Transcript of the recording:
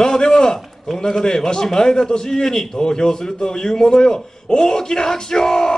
さあではこの中でわし前田利家に投票するというものよ。大きな拍手を。